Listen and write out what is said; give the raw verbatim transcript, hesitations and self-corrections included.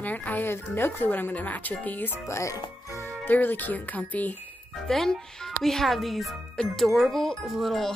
I have no clue what I'm gonna match with these, but they're really cute and comfy. Then we have these adorable little